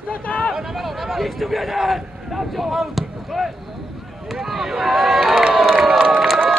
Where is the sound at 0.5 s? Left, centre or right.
Centre.